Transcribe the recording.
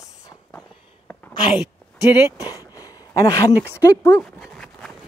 I did it, and I had an escape route.